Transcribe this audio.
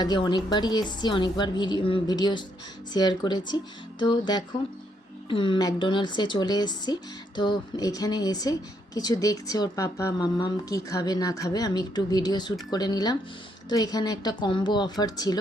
আগে অনেকবারই এসেছি, অনেকবার ভিডিও শেয়ার করেছি। তো দেখো ম্যাকডোনাল্ডসে চলে এসেছি। তো এখানে এসে কিছু দেখছে ওর পাপা মাম্মাম কি খাবে না খাবে, আমি একটু ভিডিও শ্যুট করে নিলাম। তো এখানে একটা কম্বো অফার ছিল।